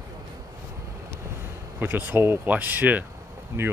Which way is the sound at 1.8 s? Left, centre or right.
Right.